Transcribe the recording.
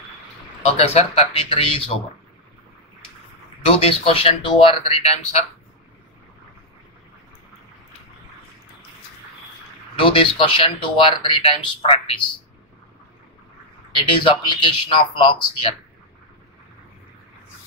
Okay, sir, 33 is over. Do this question 2 or 3 times, sir. Do this question 2 or 3 times practice. It is application of logs here.